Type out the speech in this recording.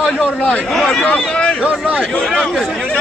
Your lie. No, your lie. Okay.